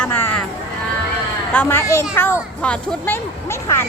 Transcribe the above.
มา เรามาเองเข้าถอดชุดไม่ทัน